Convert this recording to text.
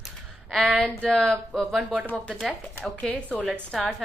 And one bottom of the deck. Okay, so let's start.